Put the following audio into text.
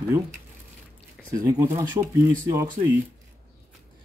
Viu? Vocês vão encontrar na Shopee esse óculos aí.